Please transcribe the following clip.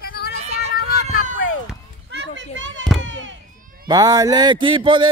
Va el equipo de